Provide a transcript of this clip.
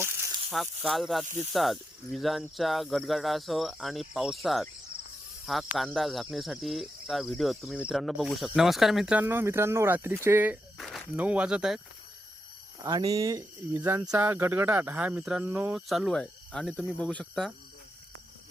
हा काल रात्रीचा विजांच्या गडगडासह आणि पावसात हा कांदा झाकणीसाठीचा व्हिडिओ तुम्ही मित्रांनो बघू शकता. नमस्कार मित्रांनो, रात्रीचे 9 वाजत आहेत आणि विजांचा गडगडाट हा मित्रांनो चालू आहे आणि तुम्ही बघू शकता.